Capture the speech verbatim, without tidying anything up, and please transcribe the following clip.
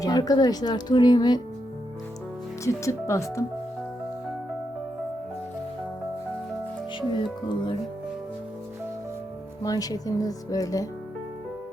Arkadaşlar, tuniğimi çıt çıt bastım. Şöyle kolları. Manşetimiz böyle.